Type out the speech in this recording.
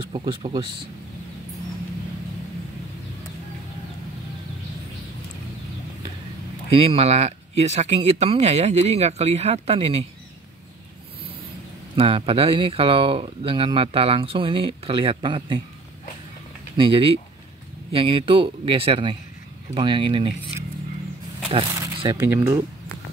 Fokus, fokus. Ini malah saking hitamnya ya, jadi nggak kelihatan ini. Nah, padahal ini kalau dengan mata langsung ini terlihat banget nih. Nih, jadi yang ini tuh geser nih, lubang yang ini nih. Ntar saya pinjam dulu.